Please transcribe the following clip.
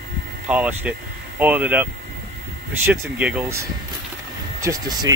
Polished it, oiled it up for shits and giggles, just to see.